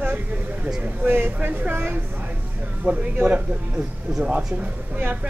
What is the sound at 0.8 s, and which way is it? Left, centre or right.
Speech, right.